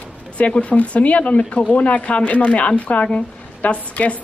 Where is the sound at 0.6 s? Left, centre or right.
Left.